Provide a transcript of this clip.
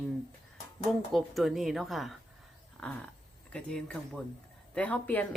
วงกบตัวนี้เนาะค่ะ ก็จะเห็นข้างบน แต่เขาเปลี่ยน